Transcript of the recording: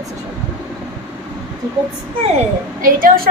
ঠিক আছে, এইটাও।